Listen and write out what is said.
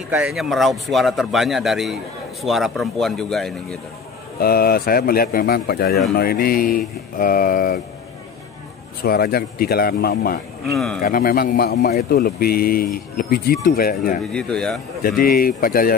Kayaknya meraup suara terbanyak dari suara perempuan juga ini gitu. Saya melihat memang Pak Cahyono ini suaranya di kalangan emak-emak. Karena memang emak-emak itu lebih jitu kayaknya. Lebih jitu ya. Jadi Pak Cahyono